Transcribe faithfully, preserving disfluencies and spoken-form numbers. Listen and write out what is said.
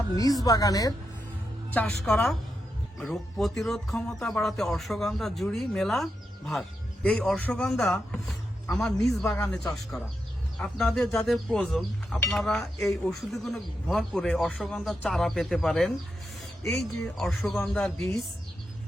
নিজ বাগানের চাষ করা। রোগ প্রতিরোধ ক্ষমতা বাড়াতে অশ্বগন্ধা জুড়ি মেলা ভার। এই অশ্বগন্ধা আমার নিজ বাগানে চাষ করা। আপনাদের যাদের প্রয়োজন, আপনারা এই ওষুধগুলো ভর করে অশ্বগন্ধা চারা পেতে পারেন। এই যে অশ্বগন্ধার বীজ।